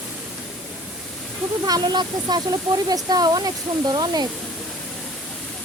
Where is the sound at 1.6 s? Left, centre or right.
Right.